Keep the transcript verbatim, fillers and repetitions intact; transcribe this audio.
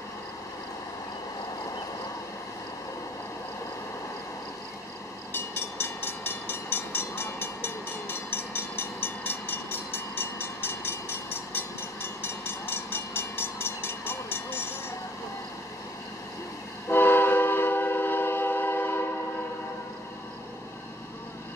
(no speech)